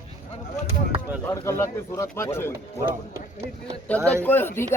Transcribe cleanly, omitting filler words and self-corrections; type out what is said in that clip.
3 કલાકથી સુરતમાં જ છે. કોઈ અધિકારી.